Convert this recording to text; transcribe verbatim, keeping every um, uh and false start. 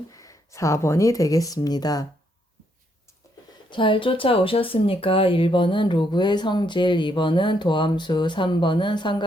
사 번이 되겠습니다. 잘 쫓아오셨습니까? 일 번은 로그의 성질, 이 번은 도함수, 삼 번은 삼각